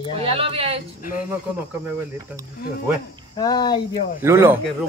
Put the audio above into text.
Ya lo había hecho. No, no conozco a mi abuelita. Se fue. Ay, Dios. Lulo.